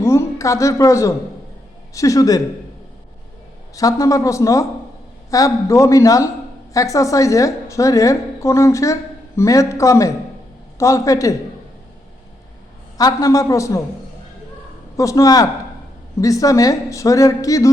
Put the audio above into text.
ঘুম কাদের প্রয়োজন? শিশুদের। 7 নম্বর প্রশ্ন, অ্যাবডোমিনাল এক্সারসাইজে শরীরের কোন অংশের মেদ কমে? তলপেটের। 8 নম্বর প্রশ্ন, প্রশ্ন 8, বিশ্রামে শরীরের কি?